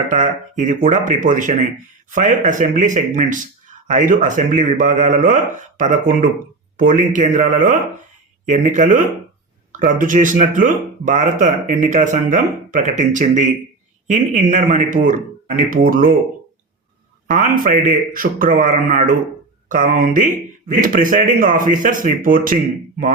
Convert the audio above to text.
ఇది కూడా ప్రిపోజిషనే. 5 assembly segments, 5 assembly విభాగాలలో 11 పోలింగ్ కేంద్రాలలో ఎన్నికలు రద్దు చేసినట్లు భారత ఎన్నికల సంఘం ప్రకటించింది. ఇన్ ఇన్నర్ మణిపూర్, మణిపూర్లో. ఆన్ ఫ్రైడే, శుక్రవారం నాడు, కామా ఉంది. With presiding officers reporting.